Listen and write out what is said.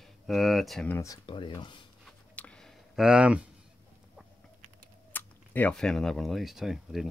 10 minutes, bloody hell. Yeah, I found another one of these too. I didn't